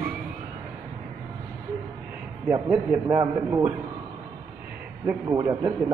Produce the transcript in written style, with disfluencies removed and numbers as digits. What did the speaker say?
Đẹp nhất Việt Nam, giấc ngủ đẹp nhất Việt Nam.